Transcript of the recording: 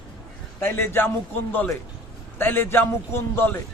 তাইলে জামু কোন দলে? তাইলে জামু কোন দলে?